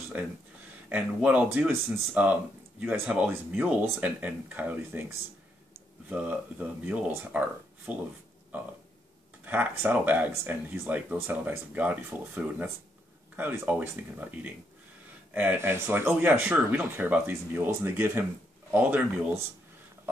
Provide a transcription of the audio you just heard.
And what I'll do is, since you guys have all these mules, and Coyote thinks the mules are full of saddlebags, and he's like, those saddlebags have got to be full of food, and that's Coyote's always thinking about eating. And so like, oh yeah, sure, we don't care about these mules, and they give him all their mules.